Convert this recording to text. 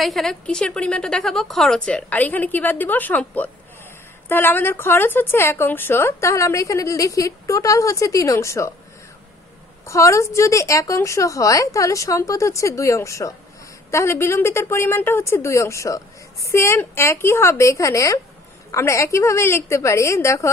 এখানে কিসের পরিমাণটা দেখাবো? খরচের। আর এখানে কি বাদ দিব? সম্পদ। তাহলে আমাদের খরচ হচ্ছে এক অংশ, তাহলে আমরা এখানে লিখি টোটাল হচ্ছে তিন অংশ। খরচ যদি এক অংশ হয় তাহলে সম্পদ হচ্ছে দুই অংশ, তাহলে বিলম্বিতের পরিমাণটা হচ্ছে দুই অংশ। সেম একই হবে, এখানে আমরা একইভাবে লিখতে পারি। দেখো।